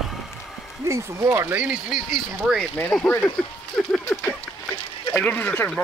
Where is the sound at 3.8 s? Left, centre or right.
Centre.